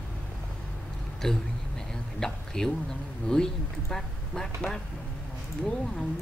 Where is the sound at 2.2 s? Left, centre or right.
Centre.